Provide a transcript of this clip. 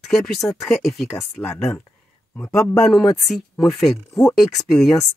Trè pwisan, trè efikas ladan l. Mwen pap ba nou manti, mwen fè gwo eksperyans.